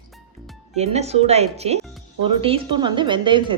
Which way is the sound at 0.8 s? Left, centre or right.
Centre.